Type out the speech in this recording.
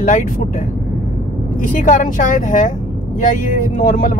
Light foot है, इसी कारण शायद है, या ये नॉर्मल।